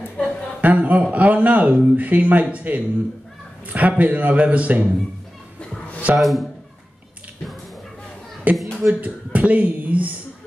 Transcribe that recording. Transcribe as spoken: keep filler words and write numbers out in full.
And I, I know she makes him happier than I've ever seen him. So, if you would please.